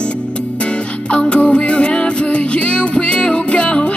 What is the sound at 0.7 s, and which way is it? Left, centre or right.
Music, left.